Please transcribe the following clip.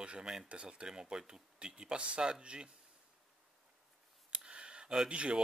Velocemente salteremo poi tutti i passaggi. Dicevo,